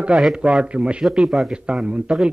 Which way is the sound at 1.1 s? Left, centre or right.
Centre.